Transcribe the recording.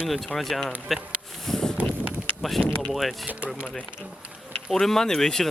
메뉴는 정하지 않았는데 맛있는 거 먹어야지. 오랜만에 외식은.